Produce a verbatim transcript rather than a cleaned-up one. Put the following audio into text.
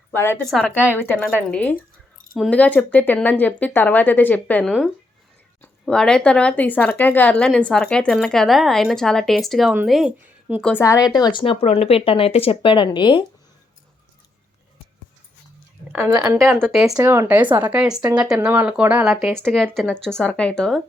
వాడైతే సొరకాయ అవి తినడండి. ముందుగా చెప్తే తినని చెప్పి తర్వాత అయితే చెప్పాను. వాడైన తర్వాత ఈ సొరకాయ గారెలా నేను సొరకాయ తిన్న కదా, అయినా చాలా టేస్ట్గా ఉంది, ఇంకోసారి అయితే వచ్చినప్పుడు వండి పెట్టాను అయితే చెప్పాడండి. అంటే అంత టేస్ట్గా ఉంటాయి సొరకాయ. ఇష్టంగా తిన్న వాళ్ళు కూడా అలా టేస్ట్గా తినచ్చు సొరకాయతో.